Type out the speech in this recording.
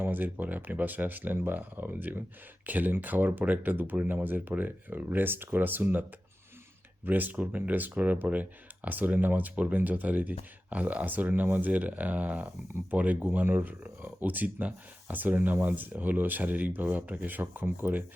নামাজের পরে আপনি বাসায় আসলেন বা খেলেন, খাওয়ার পরে একটা দুপুরের নামাজের পরে রেস্ট করা সুন্নাত। রেস্ট করবেন, রেস্ট করার পরে আসরের নামাজ পড়বেন যথারীতি। আসরের নামাজের পরে ঘুমানোর উচিত না। আসরের নামাজ হলো শারীরিকভাবে আপনাকে সক্ষম করে।